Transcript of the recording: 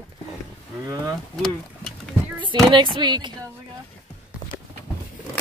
See you next week. See you next week. Jessica.